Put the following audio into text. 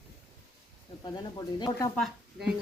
இப்போ தானே போட்டு போட்டோம்ப்பா.